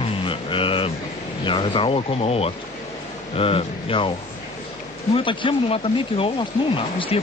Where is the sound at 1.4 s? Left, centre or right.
Centre.